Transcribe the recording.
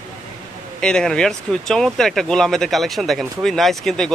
এই দেখেন ভিউয়ার্স, খুবই চমৎকার একটা গোল আহমেদের কালেকশন দেখেন, খুবই নাইস কিন্তু।